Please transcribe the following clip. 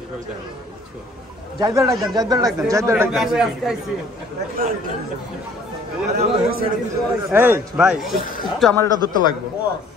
জাহিদ ভাই ডাক দেন, জাহিদ ভাই ডাক দেন, জাহিদ ভাই ডাক দেন। এই ভাই একটু আমার এটা ধরতে লাগবে।